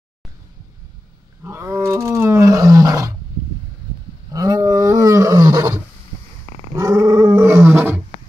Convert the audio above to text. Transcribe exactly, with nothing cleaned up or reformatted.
(no speech)